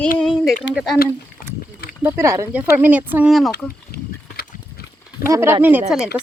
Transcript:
Hindi ko run kit-anan. Ba, pira run dya? 4 minutes ang ano ko. Mga pira minutes halin to.